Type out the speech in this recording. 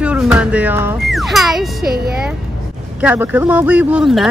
Diyorum ben de ya. Her şeyi. Gel bakalım ablayı bulalım.